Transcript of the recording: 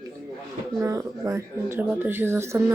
No właśnie, trzeba to się zastanowić.